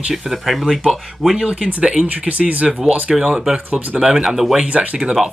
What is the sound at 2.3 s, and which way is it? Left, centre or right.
Speech, right.